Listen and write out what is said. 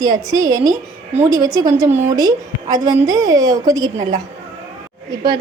ஊற்றியாச்சு. இனி மூடி வச்சு கொஞ்சம் மூடி அது வந்து கொதிக்கட்டு நல்லா. இப்போ.